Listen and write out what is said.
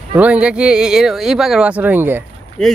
রোহিঙ্গা কি এই পাকেরও আছে রোহিঙ্গা? এই।